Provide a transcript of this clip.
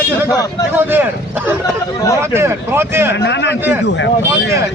71, 72, 73, 73.